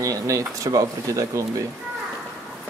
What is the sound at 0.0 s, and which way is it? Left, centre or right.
Speech, right.